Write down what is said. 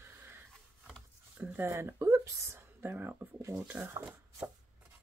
And then, oops, they're out of order.